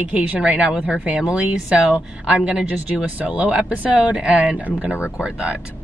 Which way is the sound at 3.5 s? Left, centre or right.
Centre.